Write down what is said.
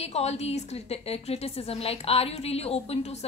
Take all these criticism? Like, are you really open to